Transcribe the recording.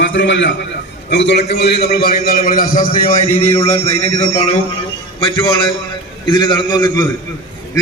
മാത്രമല്ല, നമുക്ക് തുടക്കം മുതലേ നമ്മൾ പറയുന്നതാണ്, വളരെ അശാസ്ത്രീയമായ രീതിയിലുള്ള ഡ്രൈനേജ് നിർമ്മാണവും മറ്റുമാണ് ഇതിൽ നടന്നു വന്നിട്ടുള്ളത്.